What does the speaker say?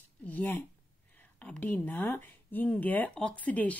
ஏன் அப்படின்னா இங்கே ஆக்சிடேஷன்.